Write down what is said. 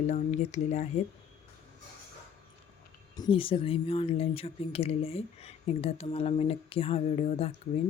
लावून घेतलेले आहेत. हे सगळे मी ऑनलाईन शॉपिंग केलेले आहे. एकदा तुम्हाला मी नक्की हा व्हिडिओ दाखवेन.